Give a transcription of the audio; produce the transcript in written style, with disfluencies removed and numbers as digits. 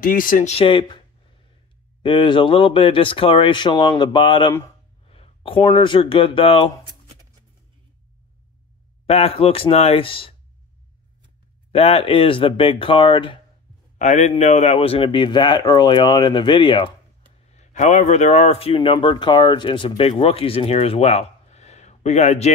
Decent shape. There's a little bit of discoloration along the bottom. Corners are good though. Back looks nice. That is the big card. I didn't know that was going to be that early on in the video. However, there are a few numbered cards and some big rookies in here as well. We got